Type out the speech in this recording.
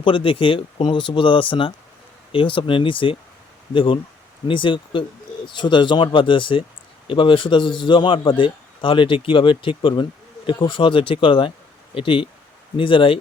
উপরে দেখে কোনো কিছু বোঝা যাচ্ছে না। এই হচ্ছে আপনার নিচে দেখুন, নিচে সুতা জমাট বাঁধে আছে। এভাবে সুতা যদি জমাট বাঁধে তাহলে এটি কীভাবে ঠিক করবেন? এটি খুব সহজে ঠিক করা যায়। এটি নিজেরাই।